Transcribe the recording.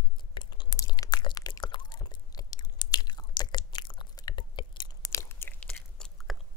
And good things will happen to you. All the good things will happen to you. Your time will come.